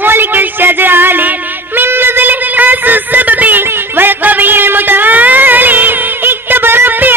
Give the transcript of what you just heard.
ذلك الشجر من نزل آس السبب والقوي المتعالي. اكتب ربي.